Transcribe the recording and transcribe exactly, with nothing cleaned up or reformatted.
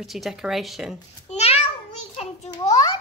Pretty decoration. Now we can draw.